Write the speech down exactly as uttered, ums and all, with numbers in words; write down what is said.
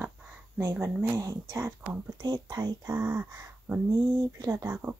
ในวันแม่แห่งชาติของประเทศไทยค่ะ วันนี้พี่ระดาก็